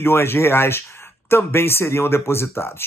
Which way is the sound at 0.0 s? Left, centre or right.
Left.